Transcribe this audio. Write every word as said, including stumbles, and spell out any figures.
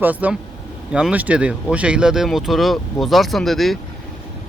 Bastım. Yanlış dedi. O şekilde de motoru bozarsın dedi.